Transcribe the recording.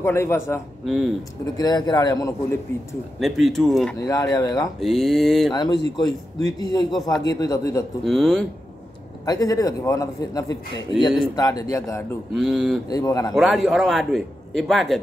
Kwa Naivasha. Kĩndũ kĩrĩa kĩrarĩa mũno kũu nĩ P2. Nĩ P2. Nĩ irarĩa wega. Na nyamũ ici thwiti icio ikobangĩtwo ithatũ ithatũ. Kaingĩ ciendagia kĩbaũ na 50 iria nĩ standard ya ngandũ. Iria 200. Ũraria ũhoro wa ndwĩ? Ĩ bucket.